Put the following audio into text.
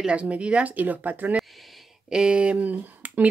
Las medidas y los patrones.